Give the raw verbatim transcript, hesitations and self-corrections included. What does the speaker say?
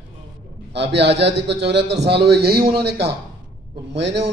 अभी आज़ादी को चौहत्तर साल हुए, यही उन्होंने कहा। तो मैंने।